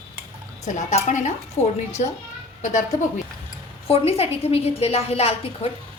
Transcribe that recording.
चला आता आपण आहे ना फोडणीचं पदार्थ बघूया. फोडणीसाठी इथे मी घेतलेलं आहे लाल तिखट.